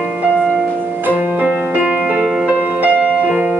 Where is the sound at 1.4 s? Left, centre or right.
Right.